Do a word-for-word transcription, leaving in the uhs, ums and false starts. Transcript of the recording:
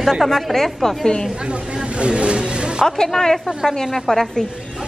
Está más fresco, sí. Ok, no, esto está bien mejor así.